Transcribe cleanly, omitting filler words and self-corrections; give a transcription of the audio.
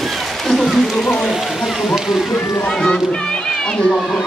Is dat hier de rector van de Club hier Ammerzoden. En je gaat.